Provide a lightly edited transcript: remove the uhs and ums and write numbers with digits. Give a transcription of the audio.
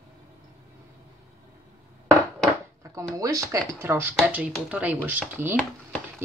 Taką łyżkę i troszkę, czyli półtorej łyżki.